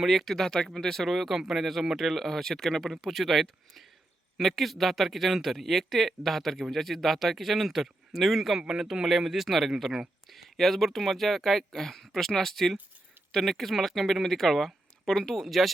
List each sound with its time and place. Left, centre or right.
0.0 s speech: centre
0.3 s speech: centre
1.0 s speech: centre
10.6 s speech: centre